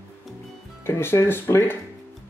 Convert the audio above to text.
Can you see the split?